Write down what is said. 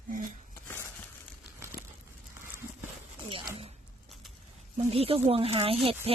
บางทีก็ห่วงหาเห็ดแพ